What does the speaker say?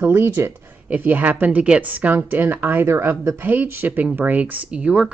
Collegiate. If you happen to get skunked in either of the paid shipping breaks, your